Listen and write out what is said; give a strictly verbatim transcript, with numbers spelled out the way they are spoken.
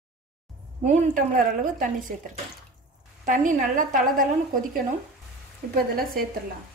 மூணு டம்ளர் அளவு தண்ணி சேர்த்துருக்கேன். தண்ணி நல்லா தள தளன்னு கொதிக்கணும். இப்போ இதில் சேர்த்துடலாம்.